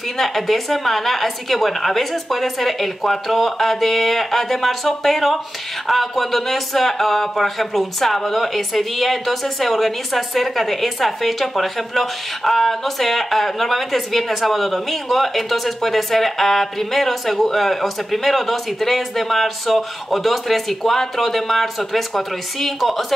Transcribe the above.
Fin de semana, así que bueno, a veces puede ser el 4 de marzo, pero cuando no es, por ejemplo, un sábado ese día, entonces se organiza cerca de esa fecha. Por ejemplo, no sé, normalmente es viernes, sábado, domingo, entonces puede ser primero, o sea, primero, 2 y 3 de marzo, o 2, 3 y 4 de marzo, 3, 4 y 5, o sea,